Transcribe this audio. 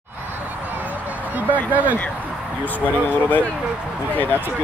Go back, Devin. You're sweating a little bit? Okay, that's a good.